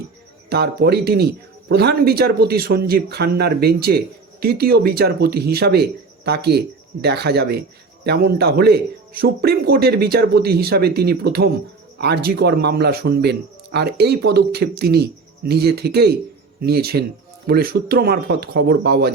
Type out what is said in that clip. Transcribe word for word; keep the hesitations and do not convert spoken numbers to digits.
তারপরই তিনি প্রধান বিচারপতি সঞ্জীব খান্নার বেঞ্চে তৃতীয় বিচারপতি হিসাবে তাকে দেখা যাবে। তেমনটা হলে সুপ্রিম কোর্টের বিচারপতি হিসাবে তিনি প্রথম আরজিকর মামলা শুনবেন, আর এই পদক্ষেপ তিনি নিজে থেকেই নিয়েছেন বলে সূত্র মারফত খবর পাওয়া।